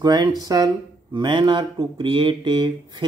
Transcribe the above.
Sequential manner to create a